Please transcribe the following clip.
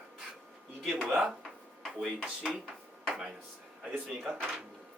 탁. 이게 뭐야? OH 마이너스. 알겠습니까?